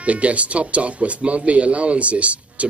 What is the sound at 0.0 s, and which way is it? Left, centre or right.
A man's voice, right.